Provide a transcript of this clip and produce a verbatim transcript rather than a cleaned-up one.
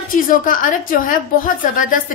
चीज़ों का अर्क जो है बहुत ज़बरदस्त।